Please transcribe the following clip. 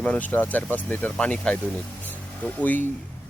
মানুষরা 4-5 লিটার পানি খায় দৈনিক। তো ওই